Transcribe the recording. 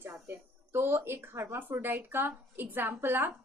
जाते हैं। तो एक हर्माफ्रोडाइट का एग्जाम्पल आप